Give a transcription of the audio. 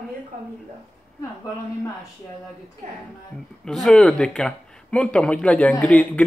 Milka Milla. Nem, valami más jellegűt kéne már. Zöldike. Mondtam, hogy legyen.